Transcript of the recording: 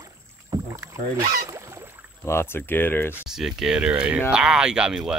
That's pretty. Lots of gators. See a gator right here. Nah. Ah, you got me wet.